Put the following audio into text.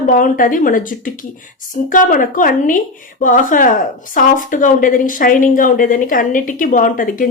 బాగుంటుంది మన జుట్టుకి. ఇంకా మనకు అన్నీ బాగా సాఫ్ట్గా ఉండేదానికి, షైనింగ్గా ఉండేదానికి అన్నిటికీ బాగుంటుంది.